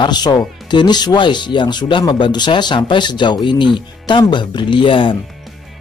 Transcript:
Warsaw, Dennis Wise yang sudah membantu saya sampai sejauh ini, tambah Brilian.